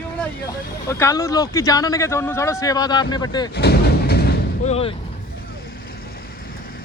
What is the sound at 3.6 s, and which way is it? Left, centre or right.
Artillery fire, left.